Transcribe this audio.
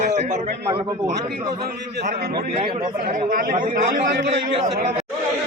Permanent మండపం.